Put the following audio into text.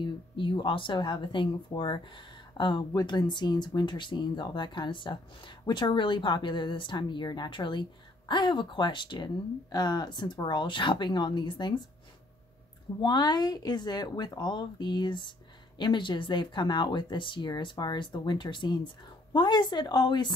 You also have a thing for woodland scenes, winter scenes, all that kind of stuff, which are really popular this time of year naturally. I have a question, since we're all shopping on these things. Why is it with all of these images they've come out with this year as far as the winter scenes, why is it always